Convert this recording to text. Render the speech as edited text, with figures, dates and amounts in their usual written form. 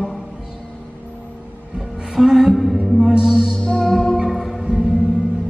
Find myself.